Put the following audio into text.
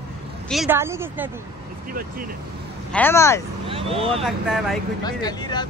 कील डाली किसने थी? इसकी बच्ची ने। है माल? हो सकता है भाई कुछ भी।